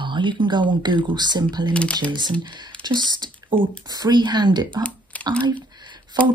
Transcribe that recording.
You can go on Google Simple Images and just, or freehand it. I fold.